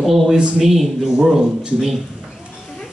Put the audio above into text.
Always mean the world to me.